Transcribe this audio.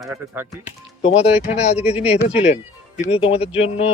রানাঘাটে থাকি। তোমাদের এখানে আজকে যিনি এসেছিলেন তিনি তো তোমাদের জন্য